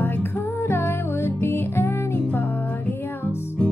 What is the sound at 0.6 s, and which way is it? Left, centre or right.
Music, left.